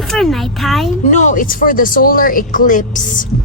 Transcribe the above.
For nighttime? No, it's for the solar eclipse.